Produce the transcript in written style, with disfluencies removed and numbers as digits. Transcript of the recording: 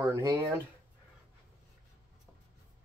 In hand.